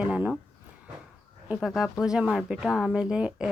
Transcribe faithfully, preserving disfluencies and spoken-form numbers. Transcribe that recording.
ನಾನು. ಇವಾಗ ಪೂಜೆ ಮಾಡಿಬಿಟ್ಟು ಆಮೇಲೆ.